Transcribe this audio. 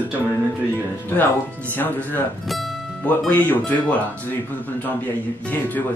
这么认真追一个人是吗？对啊，我以前我就是，我也有追过了，就是也不能装逼，以前也追过。